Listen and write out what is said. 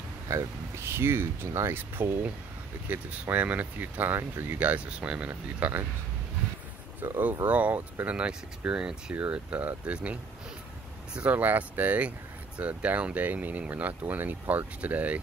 Had a huge, nice pool. The kids have swam in a few times, or you guys have swam in a few times. So overall, it's been a nice experience here at Disney. This is our last day. It's a down day, meaning we're not doing any parks today.